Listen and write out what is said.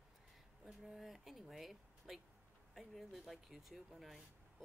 But anyway, like, I really like YouTube, and I